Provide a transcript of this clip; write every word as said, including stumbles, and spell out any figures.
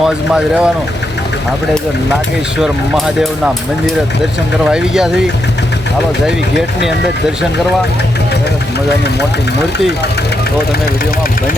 મોજમાં જ રહેવાનું. આપણે જો નાગેશ્વર મહાદેવના મંદિરે દર્શન કરવા આવી ગયા છીએ. હાલો જાવી ગેટની અંદર દર્શન કરવા. સરસ મજાની મોટી મૂર્તિ. તો તમે વિડીયોમાં બને.